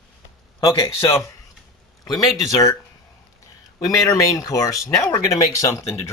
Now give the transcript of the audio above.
Okay, so we made dessert. We made our main course. Now we're going to make something to drink.